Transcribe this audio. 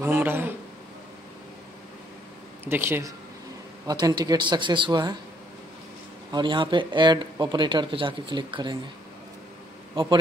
घूम रहा है, देखिए ऑथेंटिकेट सक्सेस हुआ है। और यहाँ पे ऐड ऑपरेटर पे जाके क्लिक करेंगे।